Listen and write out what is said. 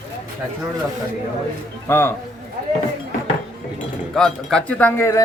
ఖచ్చితంగా ఏదైనా.